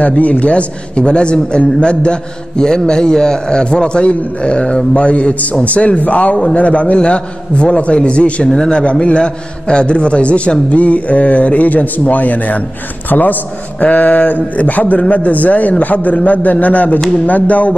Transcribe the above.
بالجاز. يبقى لازم المادة يا اما هي volatile by its own self، أو ان أنا بعملها volatilization، ان أنا بعملها derivatization ب reagents معينة يعني. خلاص. بحضر المادة إزاي؟ ان بحضر المادة ان أنا بجيب المادة.